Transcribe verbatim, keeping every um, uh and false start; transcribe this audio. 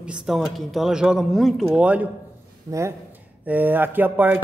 Pistão aqui, então ela joga muito óleo, né? É, aqui a parte